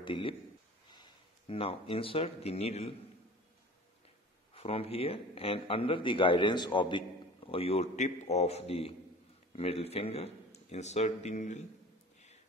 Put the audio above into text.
The lip. Now insert the needle from here and under the guidance of your tip of the middle finger, insert the needle.